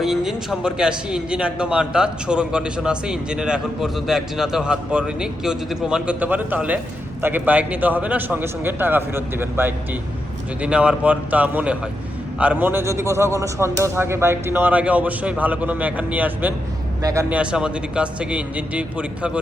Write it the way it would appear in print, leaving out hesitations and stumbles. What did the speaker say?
Engine সম্পর্কে আসি, engine একদম untouch, showroom condition আছে। ইঞ্জিনের এখন পর্যন্ত একটি নাতেও হাত পড়েনি। কেউ যদি প্রমাণ করতে পারে তাহলে তাকে বাইক নিতে হবে না, সঙ্গে সঙ্গে টাকা ফেরত দিবেন বাইকটি যদি নেওয়ার পর তা মনে হয়। আর মনে যদি কোথাও কোনো সন্দেহ থাকে বাইকটি নেওয়ার আগে অবশ্যই ভালো কোনো মেকার নিয়ে আসবেন। মেকার নিয়ে আসে আমাদের কাছ থেকে ইঞ্জিনটি পরীক্ষা করে।